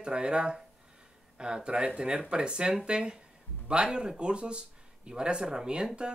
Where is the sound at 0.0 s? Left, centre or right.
Right.